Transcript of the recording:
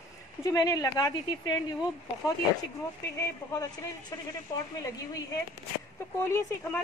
जो मैंने लगा दी थी फ्रेंड, वो बहुत ही अच्छी ग्रोथ पे है, बहुत अच्छे छोटे छोटे पॉट में लगी हुई है। तो कोलियस एक हमारा।